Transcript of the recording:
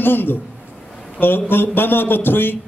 Mundo. Vamos a construir.